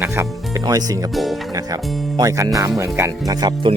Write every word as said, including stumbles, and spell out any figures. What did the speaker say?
นะครับ เป็นอ้อยสิงคโปร์นะครับ อ้อยคั้นน้ำเหมือนกันนะครับตัว